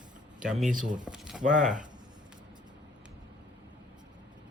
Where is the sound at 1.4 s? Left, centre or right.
Right.